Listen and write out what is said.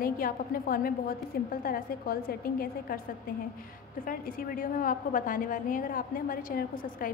कि आप अपने फ़ोन में बहुत ही सिंपल तरह से कॉल सेटिंग कैसे कर सकते हैं। तो फ्रेंड, इसी वीडियो में हम आपको बताने वाले हैं। अगर आपने हमारे चैनल को सब्सक्राइब